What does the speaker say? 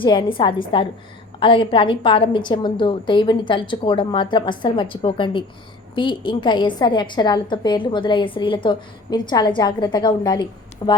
విజయాన్ని సాధిస్తారు. అలాగే పని ప్రారంభించే ముందు దేవుణ్ణి తలుచుకోవడం మాత్రం అస్సలు మర్చిపోకండి. పి ఇంకా ఎస్ అనే అక్షరాలతో పేర్లు మొదలయ్యే స్త్రీలతో మీరు చాలా జాగ్రత్తగా ఉండాలి.